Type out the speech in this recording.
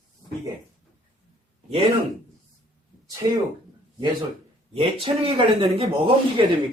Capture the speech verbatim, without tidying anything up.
이게 예능, 체육, 예술, 예체능에 관련되는 게 뭐가 움직여야 됩니까?